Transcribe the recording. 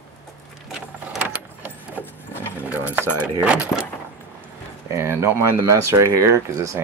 I'm gonna go inside here. And don't mind the mess right here, because this